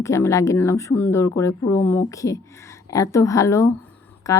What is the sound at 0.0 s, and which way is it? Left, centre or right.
Speech, centre.